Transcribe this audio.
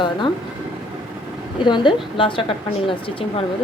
தான் இது வந்து லாஸ்ட்டாக கட் பண்ணிடலாம் ஸ்டிச்சிங் பண்ணும்போது.